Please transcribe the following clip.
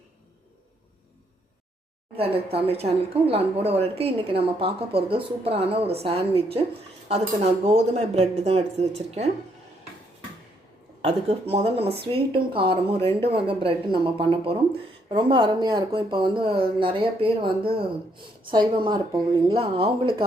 தமிழ் சேனலுக்கு உங்களை அன்போடு வரவேற்க. இன்றைக்கி நம்ம பார்க்க போகிறது சூப்பரான ஒரு சாண்ட்விட்சு. அதுக்கு நான் கோதுமை ப்ரெட்டு தான் எடுத்து வச்சுருக்கேன். அதுக்கு முதல்ல நம்ம ஸ்வீட்டும் காரமும் ரெண்டு வகை ப்ரெட்டு நம்ம பண்ண போகிறோம். ரொம்ப அருமையாக இருக்கும். இப்போ வந்து நிறைய பேர் வந்து சைவமாக இருப்போம் இல்லைங்களா, அவங்களுக்கு.